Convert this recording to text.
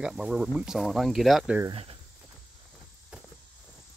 I got my rubber boots on. I can get out there.